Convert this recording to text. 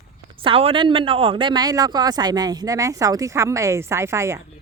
เสาอันนั้นมันเอาออกได้ไหมเราก็เอาใส่ใหม่ได้ไหมเสาที่ค้ำไอ้สายไฟอ่ะ